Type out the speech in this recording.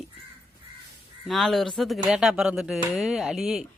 4 வருஷத்துக்கு லேட்டாக பிறந்துட்டு அடியே.